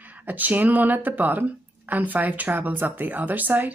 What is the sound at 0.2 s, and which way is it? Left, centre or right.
A woman's voice, right.